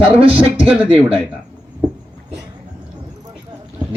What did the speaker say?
సర్వశక్తి కలిగిన దేవుడు ఆయన.